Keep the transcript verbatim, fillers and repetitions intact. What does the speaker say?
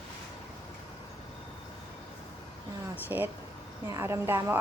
อ้าวเช็ดเนี่ยเอาดำๆเอา